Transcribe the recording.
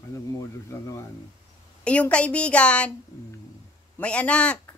Anong modus na naman? Yung kaibigan, may anak.